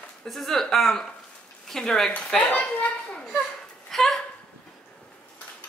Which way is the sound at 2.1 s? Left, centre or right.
Left.